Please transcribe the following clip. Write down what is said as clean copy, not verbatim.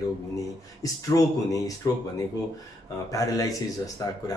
रोग हुने, स्ट्रोक हुने, स्ट्रोक भनेको प्यारालाइसिस जस्ता कुरा।